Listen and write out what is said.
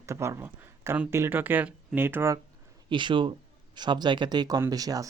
পারবো, কারণ টেলিটকের network issue সব জায়গাতেই কম বেশি আছে।